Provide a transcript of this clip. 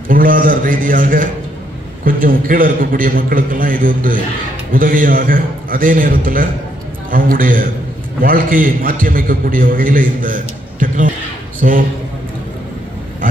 பொருளாதார ரீதியாக கொஞ்சம் கீழே இருக்கக்கூடிய மக்களுக்கெல்லாம் இது வந்து உதவியாக, அதே நேரத்தில் அவங்களுடைய வாழ்க்கையை மாற்றியமைக்கக்கூடிய வகையில் இந்த டெக்னாலஜி. ஸோ.